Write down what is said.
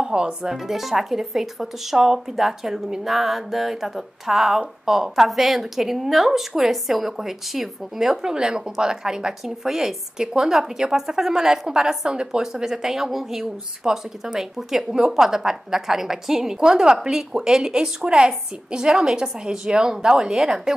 Rosa. Deixar aquele efeito Photoshop, dar aquela iluminada e tá total. Ó, tá vendo que ele não escureceu o meu corretivo? O meu problema com o pó da Karen Bachini foi esse. Porque quando eu apliquei, eu posso até fazer uma leve comparação depois, talvez até em algum Reels, posto aqui também. Porque o meu pó da Karen Bachini, quando eu aplico, ele escurece. E geralmente essa região da olheira, eu